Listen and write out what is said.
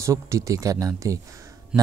Masuk di tiket nanti. Nah,